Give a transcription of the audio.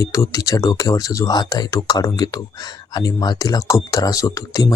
तो तिच्या डोक्यावरचा जो हात आहे तो काढून घेतो आणि मालतीला खूप त्रास होतो. ती.